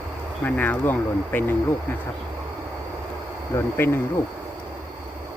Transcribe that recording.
มะนาวร่วงหล่นไปหนึ่งลูกนะครับ หล่นไปหนึ่งลูก